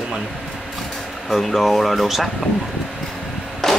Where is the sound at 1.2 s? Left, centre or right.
Centre.